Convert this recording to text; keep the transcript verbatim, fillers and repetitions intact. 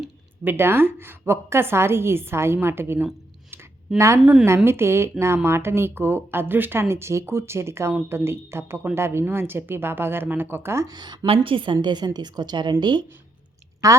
బిడ్డ, ఒక్కసారి ఈ సాయి మాట విను. నన్ను నమ్మితే నా మాట నీకు అదృష్టాన్ని చేకూర్చేదిగా ఉంటుంది. తప్పకుండా విను అని చెప్పి బాబాగారు మనకు ఒక మంచి సందేశం తీసుకొచ్చారండి. ఆ.